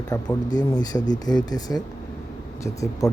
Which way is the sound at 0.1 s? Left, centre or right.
Centre.